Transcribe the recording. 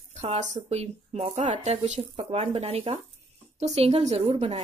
खास कोई मौका आता है कुछ पकवान बनाने का, तो सेंगल ज़रूर बनाया।